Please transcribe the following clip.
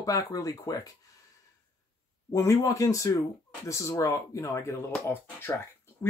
Back really quick. When we walk into, this is where I get a little off track. We